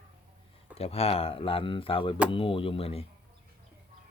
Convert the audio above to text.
จะพาหลานสาวไปเบิ่งงูอยู่มื้อนี้